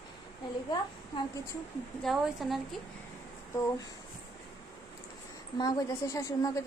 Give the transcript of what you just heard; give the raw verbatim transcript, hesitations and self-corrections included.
এলিগা আর কিছু যাওয়া হয়েছে না আর কি। তো মা কইতাছে, শাশুড়ি মা।